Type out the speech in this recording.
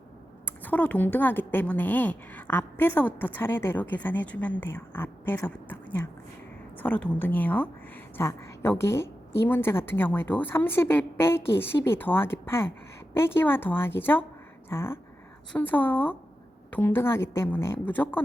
서로 동등하기 때문에 앞에서부터 차례대로 계산해주면 돼요. 앞에서부터 그냥 서로 동등해요. 자, 여기 이 문제 같은 경우에도 31 빼기 12 더하기 8, 빼기와 더하기죠. 자, 순서 동등하기 때문에 무조건.